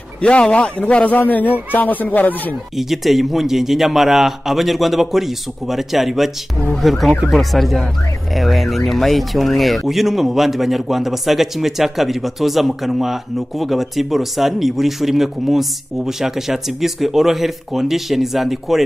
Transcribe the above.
Yaba indwara z'amenyo cyangwa se indwara z'ishinya. Igiteye impungenge nyamara, Abanyarwanda bakora iyi suku baracyari bake. Uheruka nko kwiborosa ryari? Ewe, ni nyuma y'icyumweru. Uyu ni umwe mu bandi Banyarwanda basaga ½ batoza mu kanwa, ni ukuvuga batiborosa nibura inshuro imwe ku munsi. Ubu bushakashatsi bwiswe Oral Health Conditions and.